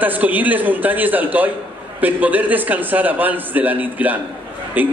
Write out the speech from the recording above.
Escollir les muntanyes d'Alcoi per poder descansar abans de la nit gran.